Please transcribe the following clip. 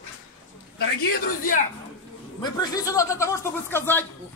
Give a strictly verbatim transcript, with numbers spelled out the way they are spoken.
Дорогие друзья, мы пришли сюда для того, чтобы сказать.